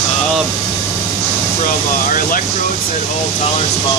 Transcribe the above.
From our electrodes that hold tolerance about